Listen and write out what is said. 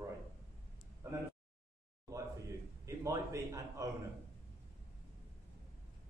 Great. And then like for you, it might be an owner.